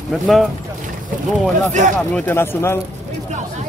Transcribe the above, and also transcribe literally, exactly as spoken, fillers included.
Maintenant, nous, on a un camion international.